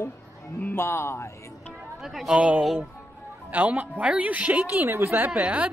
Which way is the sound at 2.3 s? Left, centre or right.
Right.